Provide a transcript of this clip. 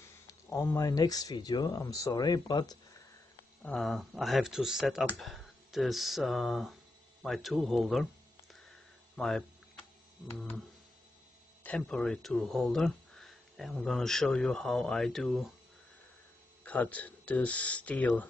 On my next video, I'm sorry, but I have to set up this my tool holder, my temporary tool holder. And I'm gonna show you how I do cut this steel.